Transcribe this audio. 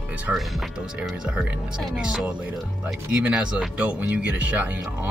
It's hurting, like those areas are hurting. It's gonna be sore later. Like even as an adult, when you get a shot in your arm,